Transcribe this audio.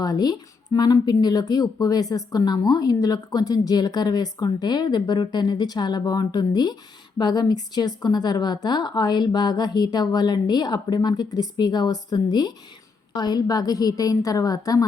మనం పిండిలోకి ఉప్పు వేసేసుకున్నాము. ఇందులోకి కొంచెం జీలకర్ర వేసుకుంటే దిబ్బ రొట్టె అనేది చాలా బాగుంటుంది. బాగా మిక్స్ చేసుకున్న తర్వాత ఆయిల్ బాగా హీట్ అవ్వాలండి, అప్పుడే మనకి క్రిస్పీగా వస్తుంది. ఆయిల్ బాగా హీట్ అయిన తర్వాత.